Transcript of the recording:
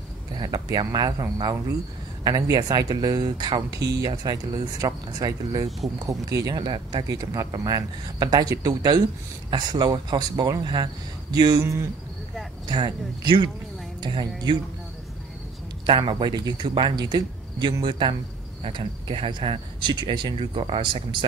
គេហៅ15ម៉ាល់ក្នុងម៉ោងឬអាហ្នឹងវាអាស្រ័យទៅលើ county អាស្រ័យទៅលើស្រុកអាស្រ័យទៅលើភូមិឃុំគេអញ្ចឹងតើគេកំណត់ប្រមាណប៉ុន្តែជាទូទៅ as slow as possible ហ្នឹងថាយើងថាយឺតគេថាយឺតតាមអ្វីដែលយើងធ្វើបានយើងទៅយើងមើលតាមគេហៅថា situation ឬក៏ circumstance។